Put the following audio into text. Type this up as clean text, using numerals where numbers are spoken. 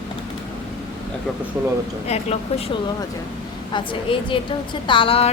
1,16,000 টাকা। 1,16,000। আচ্ছা, এই যে এটা হচ্ছে তালার।